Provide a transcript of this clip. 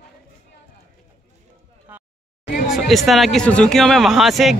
इस तरह की सुजुकियों में वहाँ से।